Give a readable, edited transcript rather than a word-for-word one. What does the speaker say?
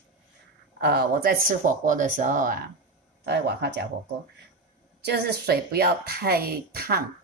我在吃火锅的时候啊，在外口吃火锅，就是水不要太烫。